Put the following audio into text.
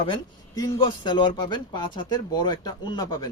পাবেন, 3 গজ সালোয়ার পাবেন, 5 হাতের বড় একটা ওড়না পাবেন।